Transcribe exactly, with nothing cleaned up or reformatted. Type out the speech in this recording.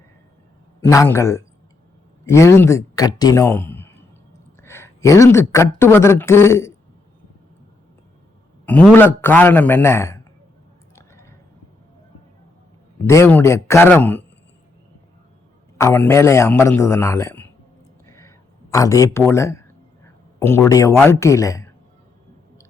நாங்கள் எழுந்து கட்டினோம். எழுந்து கட்டுவதற்கு மூல காரணம் என்ன? தேவனுடைய கரம் அவன் மேலே அமர்ந்ததுனால. அதே போல உங்களுடைய வாழ்க்கையில்.